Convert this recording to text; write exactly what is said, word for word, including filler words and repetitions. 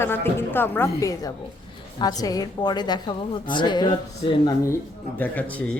আনাতে কিন্তু আমরা পেয়ে যাব। আচ্ছা, এরপরে দেখাবো হচ্ছে আর একটা চেন আমি দেখাচ্ছি।